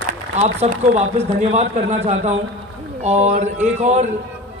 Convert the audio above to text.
आप सबको वापस धन्यवाद करना चाहता हूं। और एक और।